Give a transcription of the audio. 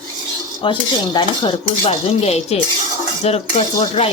असे शेंगदाणे खरपूस भाजून घ्यायचे. जर कचवट राहील.